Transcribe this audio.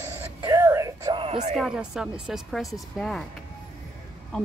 This guy does something that says press his back on